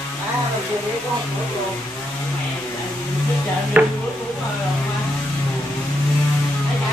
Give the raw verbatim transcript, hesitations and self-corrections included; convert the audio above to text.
À, mình vừa đi có một luôn. Mẹ, chạy đi mướn cũng rồi mà.